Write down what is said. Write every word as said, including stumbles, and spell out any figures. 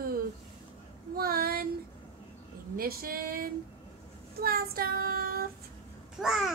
One, ignition, blast off! Blast.